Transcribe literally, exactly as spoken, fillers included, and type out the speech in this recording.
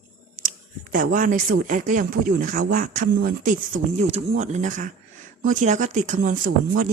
แต่ว่าในสูตรแอดก็ยังพูดอยู่นะคะ ว่าคำนวณติดศูนย์อยู่ทุกงวดเลยนะคะ งวดที่แล้วก็ติดคำนวณศูนย์งวด